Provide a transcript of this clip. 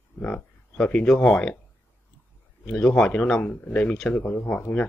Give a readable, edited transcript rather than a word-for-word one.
Đó. Rồi phím dấu hỏi, dấu hỏi thì nó nằm đây, mình xem thử có dấu hỏi không nha.